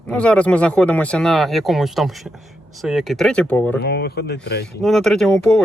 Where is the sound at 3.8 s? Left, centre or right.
Left.